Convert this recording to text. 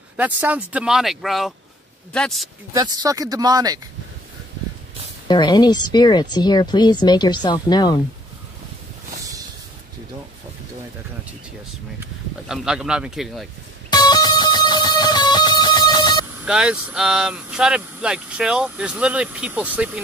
That sounds demonic, bro. That's fucking demonic. There are any spirits here, please make yourself known. Dude, don't fucking do any that kind of TTS to me. Like, I'm not even kidding. Like, guys, try to like chill. There's literally people sleeping.